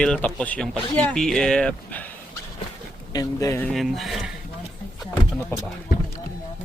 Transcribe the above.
Tapos yung pag-PPF, and then ano pa ba?